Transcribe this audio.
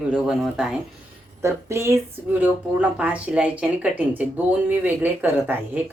Video बनवत आहे. तर प्लीज व्हिडिओ पूर्ण पहा. शिलाईचे आणि कटिंगचे दोन मी वेगळे करत आहे. हे.